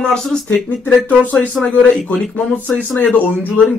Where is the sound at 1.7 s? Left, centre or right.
Centre.